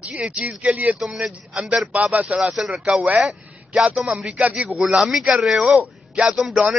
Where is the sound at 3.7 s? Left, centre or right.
Right.